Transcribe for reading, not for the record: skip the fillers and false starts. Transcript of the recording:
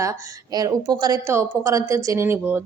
এর উপকারিতা অপকারিতা জেনে নিব।